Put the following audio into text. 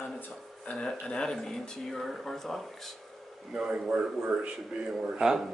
Anatomy into your orthotics. Knowing where it should be and where it Huh? shouldn't.